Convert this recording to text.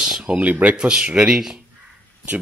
Homely breakfast ready.